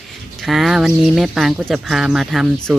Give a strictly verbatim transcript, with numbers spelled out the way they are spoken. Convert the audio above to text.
ค่ะวันนี้แม่ปางก็จะพามาทำสูตร